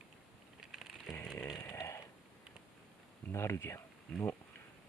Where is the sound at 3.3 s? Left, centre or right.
Left.